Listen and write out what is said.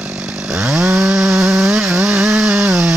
(no speech)